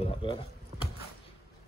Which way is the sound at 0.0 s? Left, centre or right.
Left.